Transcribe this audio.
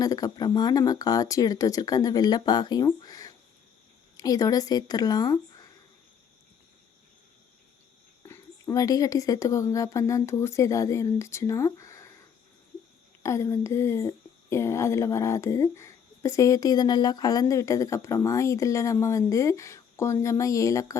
அதுக்கப்புறமா நம்ம காய்ச்சி எடுத்து வச்சுருக்க அந்த வெள்ளைப்பாகையும் இதோட சேர்த்துடலாம். வடிகட்டி சேர்த்துக்கோங்க. அப்போ தான் தூசு ஏதாவது இருந்துச்சுன்னா அது வந்து அதில் வராது. இப்போ சேர்த்து இதை நல்லா கலந்து விட்டதுக்கப்புறமா இதில் நம்ம வந்து கொஞ்சமாக ஏலக்காய்.